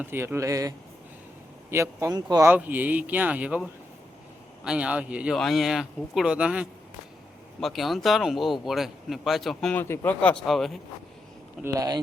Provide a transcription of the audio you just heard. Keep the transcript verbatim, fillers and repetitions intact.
નથી. એટલે એક પંખો આવશે, એ ક્યાં છે ખબર? અહીંયા આવશે. જો અહીંયા ઉકળો તો હે, બાકી અંધારું બહુ પડે ને પાછો હમણાંથી પ્રકાશ આવે છે એટલે.